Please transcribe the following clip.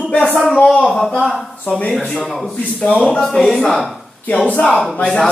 Peça nova, tá? Somente o pistão da BM, usado. Que é usado, mas é